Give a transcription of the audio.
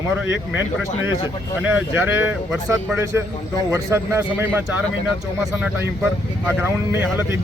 અમારો એક મેઇન પ્રશ્ન એ છે. અને જ્યારે વરસાદ પડે છે તો વરસાદના સમયમાં 4 મહિના ચોમાસાના ટાઈમ પર આ ગ્રાઉન્ડની હાલત.